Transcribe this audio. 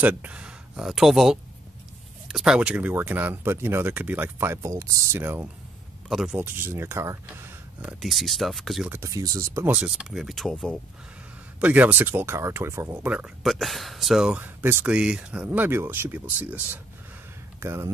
Said 12 volt is probably what you're going to be working on, but you know, there could be like 5 volts, you know, other voltages in your car, DC stuff, because you look at the fuses, but mostly it's going to be 12 volt. But you could have a 6 volt car, 24 volt, whatever. But so basically, I might be able, should be able to see this. Got a